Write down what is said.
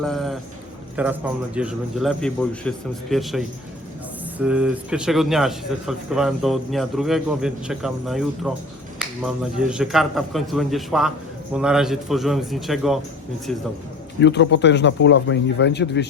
Ale teraz mam nadzieję, że będzie lepiej, bo już jestem z pierwszego dnia się zakwalifikowałem do dnia drugiego, więc czekam na jutro. I mam nadzieję, że karta w końcu będzie szła, bo na razie tworzyłem z niczego, więc jest dobrze. Jutro potężna pula w main evencie, 200.